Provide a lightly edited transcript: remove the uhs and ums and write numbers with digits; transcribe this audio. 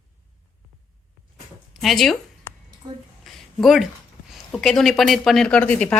હે જીવ, ગુડ. તું કીધું ની પનીર પનીર કરતી હતી.